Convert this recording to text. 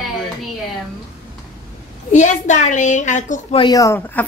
10 a.m. Yes, darling. I'll cook for you.